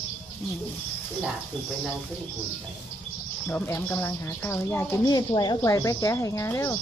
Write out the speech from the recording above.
อืม ที่หลาขึ้นไปนั่งขึ้นคุณไป หอมแอมกำลังหาข้าวให้ยายกินนี่ถ้วยเอาถ้วยไปแกะให้งาเร็ว